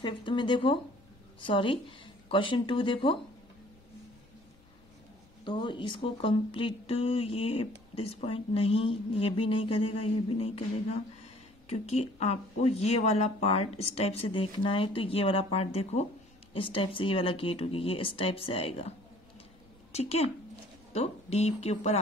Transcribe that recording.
Fifth में देखो, sorry question 2 देखो, तो इसको कंप्लीट ये this point नहीं, ये भी नहीं करेगा, ये भी नहीं करेगा, क्योंकि आपको ये वाला पार्ट इस टाइप से देखना है। तो ये वाला पार्ट देखो इस टाइप से, ये वाला गेट होगी, ये इस टाइप से आएगा, ठीक है। तो डी के ऊपर।